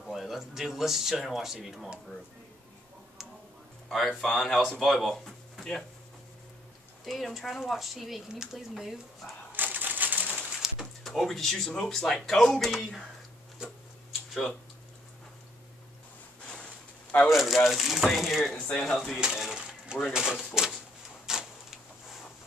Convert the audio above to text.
Play. Dude, let's just chill here and watch TV. Come on, for real. All right, fine. How about some volleyball? Yeah. Dude, I'm trying to watch TV. Can you please move? Or we can shoot some hoops like Kobe. Sure. All right, whatever, guys. You stay in here and stay unhealthy, and we're going to go play some sports.